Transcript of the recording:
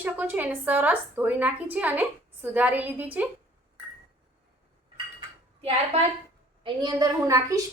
શકો છો, એને સરસ ધોઈ નાખી છે અને સુધારી લીધી છે. ત્યારબાદ એની અંદર હું નાખીશ.